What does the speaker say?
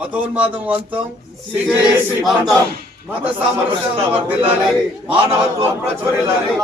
మతోన్మాదం అంతం, సిజేఏసీ పంతం. మత సామరస్యత వర్ధిల్లాలి, మానవత్వం ప్రజ్వరిల్లాలి.